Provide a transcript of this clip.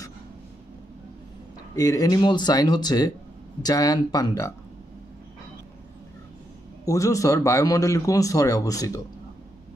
এর animal sign হচ্ছে giant পান্ডা। Ozone স্তর বায়ুমণ্ডলের কোন স্তরে অবস্থিত?